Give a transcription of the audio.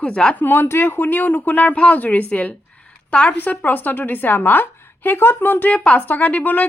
খোজাত মণ্টুৱে শুনিও নুশুনাৰ ভাও জুৰিছিল। তাৰপিছত প্ৰশ্নটো দিছে আমাক, শেষত মণ্টুৱে 5 টকা দিবলৈ।